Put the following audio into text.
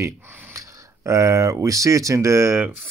We see it in the